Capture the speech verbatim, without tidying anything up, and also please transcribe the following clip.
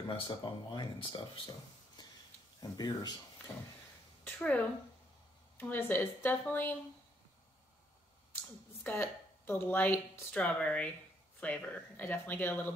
Messed up on wine and stuff, so, and beers. So. True. Like I said, it's definitely, it's got the light strawberry flavor. I definitely get a little